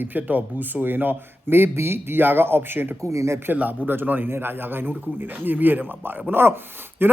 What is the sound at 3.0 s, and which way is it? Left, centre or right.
Speech, right.